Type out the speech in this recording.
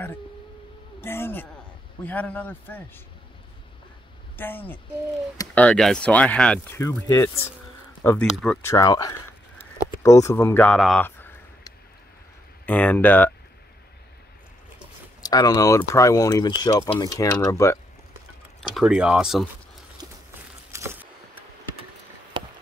Got it. Dang it. We had another fish. Dang it. All right, guys, so I had two hits of these brook trout. Both of them got off. And I don't know, it probably won't even show up on the camera, but pretty awesome.